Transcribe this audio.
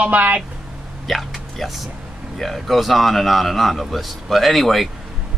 Yeah, yes. Yeah, it goes on and on and on, the list. But anyway,